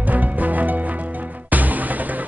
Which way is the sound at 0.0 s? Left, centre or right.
Right.